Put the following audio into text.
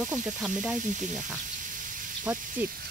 ก็คงจะทำไม่ได้จริงๆอะค่ะ เพราะจิต